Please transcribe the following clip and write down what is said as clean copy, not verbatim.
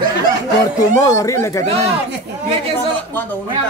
Por tu modo horrible que tenés. Cuando uno está